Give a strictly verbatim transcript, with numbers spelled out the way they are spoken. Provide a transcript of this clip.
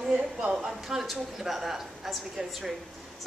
Here, well, I'm kind of talking about that as we go through.